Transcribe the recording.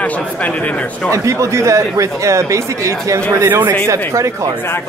And spend it in their store. And people do that with basic ATMs where they don't accept credit cards. Exactly.